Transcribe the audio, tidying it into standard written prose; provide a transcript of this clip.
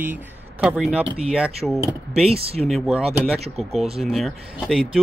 Covering up the actual base unit where all the electrical goes in there. They do.